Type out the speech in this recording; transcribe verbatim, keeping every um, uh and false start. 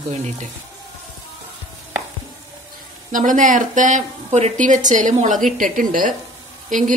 വേണ്ടിയിട്ട് നമ്മൾ നേരത്തെ പുരട്ടി വെച്ചതിൽ മുളക് ഇട്ടിട്ടുണ്ട്. എങ്കിലും.